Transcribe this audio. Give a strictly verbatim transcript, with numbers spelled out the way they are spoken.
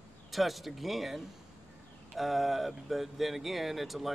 Touched again. Uh, but then again, it's a